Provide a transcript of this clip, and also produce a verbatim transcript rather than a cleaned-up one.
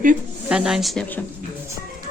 Ben de aynısını yapacağım.